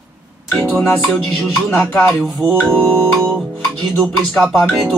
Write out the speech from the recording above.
E tu nasceu de juju na cara, eu vou de duplo escapamento.